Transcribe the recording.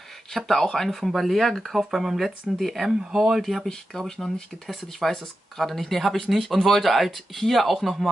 Ich habe da auch eine von Balea gekauft bei meinem letzten DM-Haul. Die habe ich, glaube ich, noch nicht getestet. Ich weiß es gerade nicht. Nee, habe ich nicht. Und wollte halt hier auch nochmal